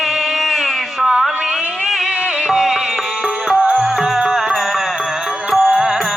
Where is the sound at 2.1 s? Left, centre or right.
Centre.